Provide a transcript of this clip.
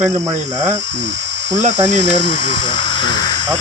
பெஞ்ச மழையில் ஃபுல்லாக தண்ணி நிரம்பிடுச்சு சார்.